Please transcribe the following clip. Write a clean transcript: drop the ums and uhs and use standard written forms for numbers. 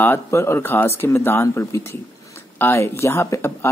पर और घास के मैदान पर भी थी। आई, यहाँ पे अब।